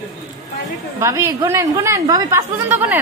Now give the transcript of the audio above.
ভাবি গুনেন গুনেন, ভাবি 5 পর্যন্ত গুনেন।